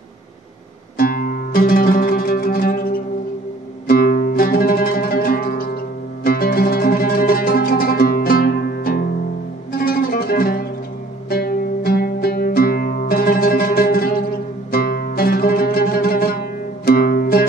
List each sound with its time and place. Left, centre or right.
0.9 s music: left
14.7 s zither: left